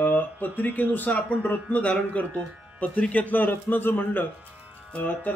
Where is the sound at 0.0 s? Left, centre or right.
Left.